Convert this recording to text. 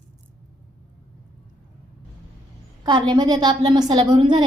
कारल्यामध्ये आता आपला मसाला भरून झाला.